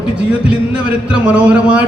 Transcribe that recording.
ജീവിതത്തിൽ ഇന്ന് വരെ ഇത്ര മനോഹരമായ.